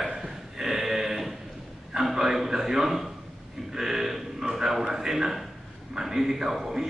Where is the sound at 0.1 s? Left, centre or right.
Centre.